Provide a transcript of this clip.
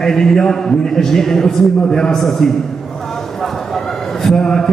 علي من أجل أن أتمم دراستي.